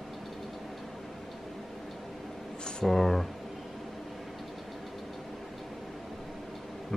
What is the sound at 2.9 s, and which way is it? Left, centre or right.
Speech, centre.